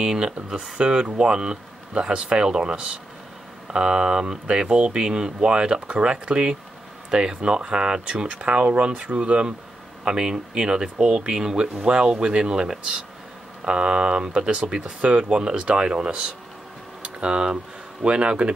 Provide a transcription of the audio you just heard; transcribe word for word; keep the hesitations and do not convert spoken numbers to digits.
The third one that has failed on us. Um, they have all been wired up correctly. They have not had too much power run through them. I mean, you know, they've all been well within limits. Um, but this will be the third one that has died on us. Um, we're now gonna